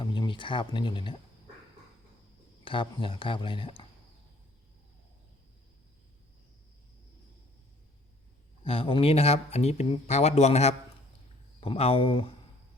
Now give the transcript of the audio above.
มันยังมีคราบนั้นอยู่เลยเนี่ย คราบเหงื่อคราบอะไรเนี่ย องค์นี้นะครับ อันนี้เป็นพระวัดดวงนะครับ ผมเอา